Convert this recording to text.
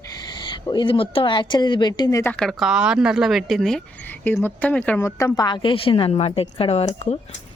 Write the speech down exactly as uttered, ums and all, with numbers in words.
ఇది మొత్తం యాక్చువల్లీ ఇది పెట్టింది అయితే అక్కడ కార్నర్లో పెట్టింది. ఇది మొత్తం ఇక్కడ మొత్తం పాకేసింది అనమాట ఇక్కడ వరకు.